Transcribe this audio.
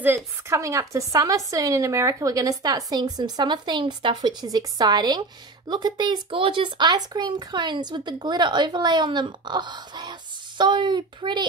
It's coming up to summer soon in America. We're going to start seeing some summer themed stuff, which is exciting. Look at these gorgeous ice cream cones with the glitter overlay on them. Oh, they are so pretty.